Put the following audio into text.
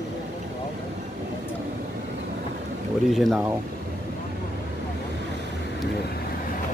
Original.